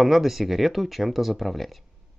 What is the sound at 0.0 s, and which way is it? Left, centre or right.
Speech, centre.